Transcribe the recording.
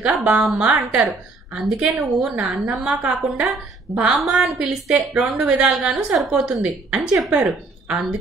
బామ్మ అంటారు. అందుకే నువ్వు నాన్నమ్మ కాకుండా బామ్మ అని పిలిస్తే రెండు విధాలుగాను సరిపోతుంది అని చెప్పారు. అందుకే.